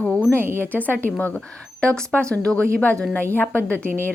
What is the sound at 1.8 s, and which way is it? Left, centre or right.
A woman's voice, centre.